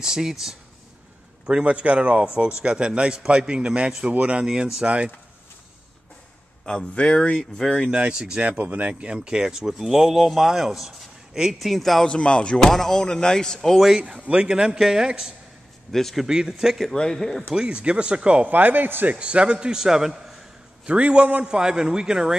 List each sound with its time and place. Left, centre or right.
0.0 s speech: centre
1.4 s speech: centre
6.6 s speech: centre
7.3 s speech: centre
7.9 s speech: right; by 12.1 s centre
12.1 s speech: left; by 13.8 s centre
13.8 s speech: centre
15.9 s speech: centre
16.3 s speech: centre
16.9 s speech: centre
17.5 s speech: centre
18.5 s speech: right
19.1 s speech: right
20.8 s speech: right